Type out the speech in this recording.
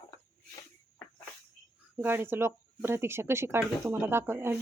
गाडीचं लॉक प्रतीक्षा कशी काढते तुम्हाला दाखव.